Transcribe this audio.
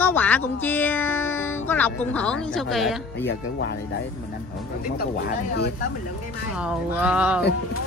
Có quả cùng chia, có lộc cùng hưởng, sao kỳ vậy? Bây giờ cái quà này để mình anh hưởng, mốt có quà mình chia. Ồ.